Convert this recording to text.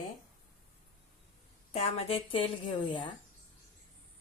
त्यामध्ये तेल घेऊया.